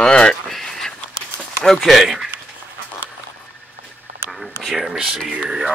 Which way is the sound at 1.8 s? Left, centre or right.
Centre.